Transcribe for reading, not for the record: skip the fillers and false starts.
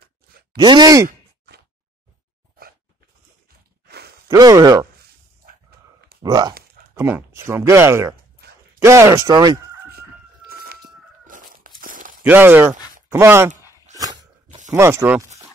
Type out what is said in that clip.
Gibby! Get over here. Blah. Come on, Storm. Get out of there. Get out of there, Stormy. Get out of there. Come on. Come on, Storm.